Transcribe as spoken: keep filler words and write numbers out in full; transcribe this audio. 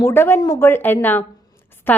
മുടവൻമുകൾ എന്ന.